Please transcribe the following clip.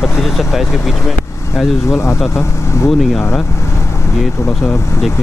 25 से 27 के बीच में एज यूजुअल आता था, वो नहीं आ रहा। ये थोड़ा सा देखने।